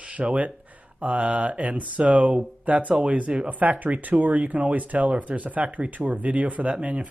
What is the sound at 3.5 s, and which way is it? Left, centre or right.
Speech, right.